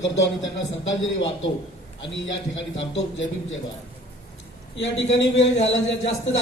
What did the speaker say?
करतो आणि त्यांना श्रद्धांजली वाहतो आणि या ठिकाणी थांबतो. जय भीम, जय भारत. या ठिकाणी वेळ झाला जास्त.